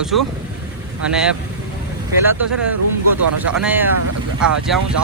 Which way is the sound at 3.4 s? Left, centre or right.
Centre.